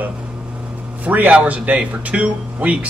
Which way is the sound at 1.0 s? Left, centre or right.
Right.